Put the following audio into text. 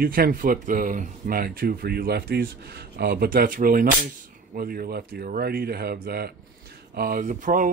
You can flip the mag too for you lefties, but that's really nice, whether you're lefty or righty, to have that. The Pro.